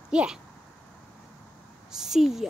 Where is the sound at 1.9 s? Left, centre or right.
Centre.